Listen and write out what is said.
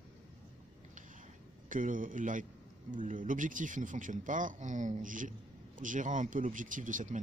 Que l'objectif ne fonctionne pas, en gérant un peu l'objectif de cette manière.